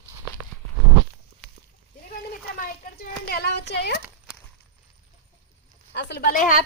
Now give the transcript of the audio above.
ఇదిగోండి మిత్రమా, ఇక్కడ చూడండి ఎలా వచ్చాయో. అసలు భలే.